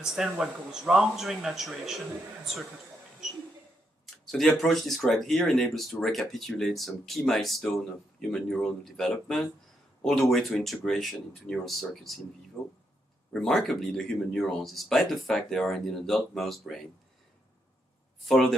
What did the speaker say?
Understand what goes wrong during maturation and circuit formation. So the approach described here enables to recapitulate some key milestones of human neuronal development, all the way to integration into neural circuits in vivo. Remarkably, the human neurons, despite the fact they are in an adult mouse brain, follow their